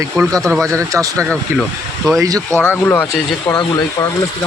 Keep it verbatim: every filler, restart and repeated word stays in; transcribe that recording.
এই কলকাতার বাজারে চারশো টাকা কিলো। তো এই যে কড়াগুলো আছে, এই যে কড়াগুলো, এই কড়াগুলো কী দাম?